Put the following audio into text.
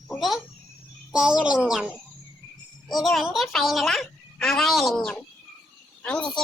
இது தேயுலிங்கம். இது வந்து ஃபைனலாக ஆகாயலிங்கம். 5.